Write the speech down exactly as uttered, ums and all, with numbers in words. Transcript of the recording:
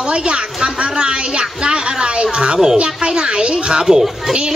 ว่าอยากทำอะไรอยากได้อะไร ครับผม อยากไปไหน ครับผม นี่